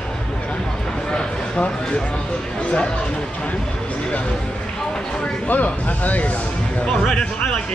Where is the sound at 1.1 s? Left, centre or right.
Left.